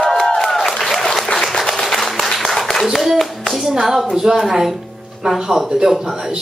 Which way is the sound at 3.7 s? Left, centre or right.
Centre.